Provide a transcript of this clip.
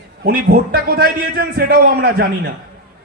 উনি ভোটটা কোথায় দিয়েছেন সেটাও আমরা জানি না।